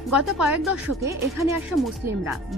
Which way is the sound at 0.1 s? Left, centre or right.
Centre.